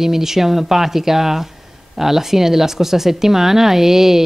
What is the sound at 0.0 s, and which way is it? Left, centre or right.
Speech, centre.